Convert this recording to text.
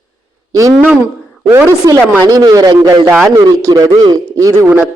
இன்னும் ஒரு சில மணி நேரங்கள் தான் இருக்கிறது. இது உனக்கு.